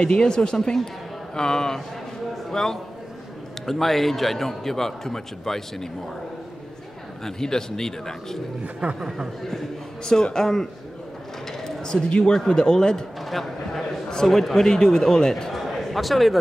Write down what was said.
Ideas or something? Well, at my age, I don't give out too much advice anymore. And he doesn't need it, actually. So did you work with the OLED? Yeah. So what do you do with OLED? Actually, the